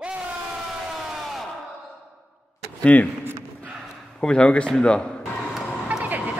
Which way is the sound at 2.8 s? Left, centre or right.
Left.